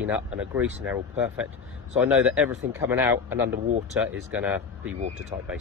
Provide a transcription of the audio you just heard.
Up and are greased and they're all perfect. So I know that everything coming out and underwater is going to be watertight basically.